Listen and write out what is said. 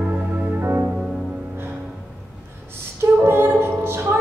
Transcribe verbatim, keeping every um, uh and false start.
Stupid, charming.